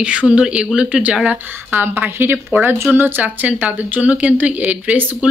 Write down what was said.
সুন্দর। এগুলো একটু যারা বাহিরে পরার জন্য চাচ্ছেন তাদের জন্য কিন্তু এই ড্রেসগুলো।